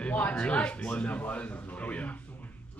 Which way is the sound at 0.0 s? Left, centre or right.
Left.